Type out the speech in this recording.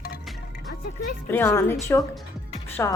А це кришка. Пряничок.